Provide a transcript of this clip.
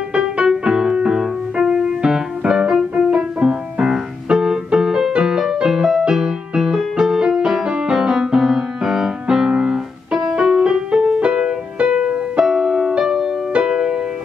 (no speech)